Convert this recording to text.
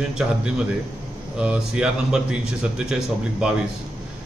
च्या हद्दीमध्ये CR number 347/22.